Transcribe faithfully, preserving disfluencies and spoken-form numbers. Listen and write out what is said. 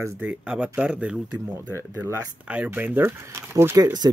De Avatar, del último, de The Last Airbender, porque se